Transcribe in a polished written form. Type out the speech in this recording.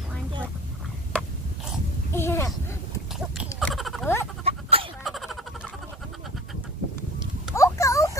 Oka, oka.